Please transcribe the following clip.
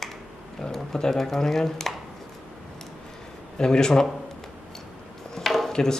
We'll put that back on again. And then we just want to give this